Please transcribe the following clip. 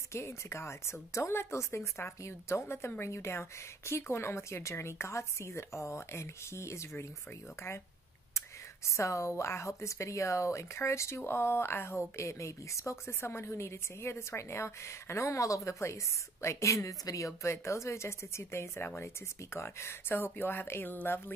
Get into God. So don't let those things stop you. Don't let them bring you down. Keep going on with your journey. God sees it all and he is rooting for you, okay? So I hope this video encouraged you all. I hope it maybe spoke to someone who needed to hear this right now. I know I'm all over the place like in this video, but those were just the two things that I wanted to speak on. So I hope you all have a lovely